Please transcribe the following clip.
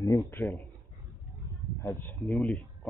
New trail has newly.